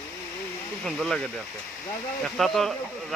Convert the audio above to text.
খুব সুন্দর লাগে দেখতে। একটা তো।